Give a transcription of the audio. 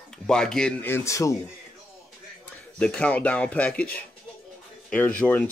by getting into the countdown package. Air Jordan.